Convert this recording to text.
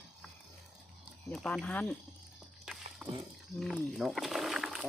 อย่าปานหัน นี่ เนาะ